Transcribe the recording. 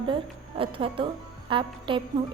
અથવા તો આ ટાઈપનું.